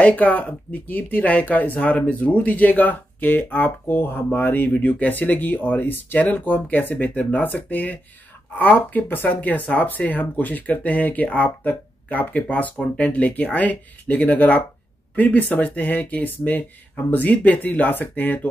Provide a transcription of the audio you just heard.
अपनी कीमती राय का इजहार हमें ज़रूर दीजिएगा कि आपको हमारी वीडियो कैसी लगी और इस चैनल को हम कैसे बेहतर बना सकते हैं। आपके पसंद के हिसाब से हम कोशिश करते हैं कि आप तक, आपके पास कंटेंट लेके आएँ, लेकिन अगर आप फिर भी समझते हैं कि इसमें हम मज़ीद बेहतरी ला सकते हैं तो।